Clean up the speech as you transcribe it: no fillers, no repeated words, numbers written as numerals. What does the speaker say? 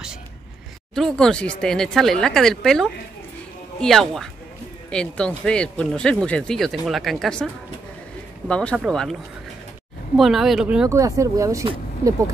Así. El truco consiste en echarle laca del pelo y agua. Entonces, pues no sé, es muy sencillo. Tengo laca en casa. Vamos a probarlo. Bueno, a ver, lo primero que voy a hacer, voy a ver si le puedo